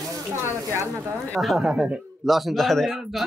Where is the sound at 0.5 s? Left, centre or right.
Right.